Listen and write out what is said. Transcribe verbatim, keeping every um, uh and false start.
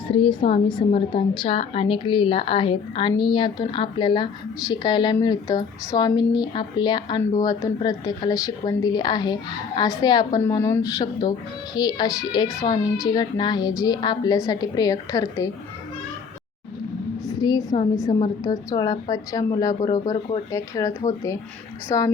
श्री स्वामी समर्थांच्या अनेक लीला आहेत आणि यातून आपल्याला शिकायला मिळतं. स्वामींनी आपल्या अनुभवातून प्रत्येकाला शिकवण दिली आहे असे आपण म्हणू शकतो. ही अशी एक स्वामींची घटना आहे जी आपल्यासाठी प्रेरक ठरते. श्री स्वामी समर्थ चोळप्पाच्या मुलाबरोबर गोट्या खेळत होते. स्वामी.